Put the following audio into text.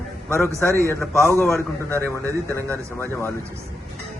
మరొకసారి అట్లా పావుగా వాడుకుంటున్నారేమో అనేది తెలంగాణ సమాజం ఆలోచిస్తుంది.